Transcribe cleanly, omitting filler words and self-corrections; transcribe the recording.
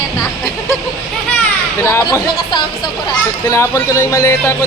Tinapon, Nakasama sa Boracay. Tinapon ko na yung maleta ko.